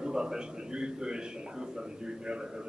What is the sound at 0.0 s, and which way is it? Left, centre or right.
A man's voice, centre.